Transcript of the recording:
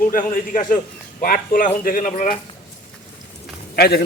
গরুটা এখন এদিকে আসো, বাট তোলা এখন দেখেন আপনারা, এই দেখেন।